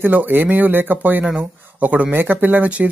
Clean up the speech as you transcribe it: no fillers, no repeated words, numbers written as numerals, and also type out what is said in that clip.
చేతిలో ఏమీయూ లేకపోయినను ఒకడు మేకపిల్లను.